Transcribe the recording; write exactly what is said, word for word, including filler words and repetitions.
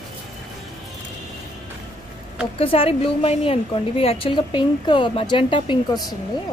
ఒక్కసారి బ్లూమ్ అయినాయి అనుకోండి, ఇవి యాక్చువల్గా pink, magenta pink వస్తుంది.